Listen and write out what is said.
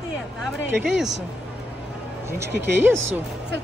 O que que é isso? Gente, o que que é isso?